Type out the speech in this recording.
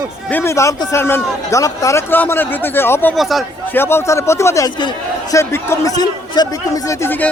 বিএনপির ভারপ্রাপ্ত চেয়ারম্যান জনাব তারেক রহমানের বিরুদ্ধে যে অপপ্রচার, সে অপপ্রচারের প্রতিবাদে আজকে সে বিক্ষোভ মিছিল, সে বিক্ষোভ মিছিল থেকে।